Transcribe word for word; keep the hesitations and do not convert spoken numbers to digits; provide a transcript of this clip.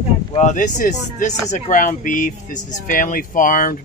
Well, this is this is a ground beef. This is family farmed.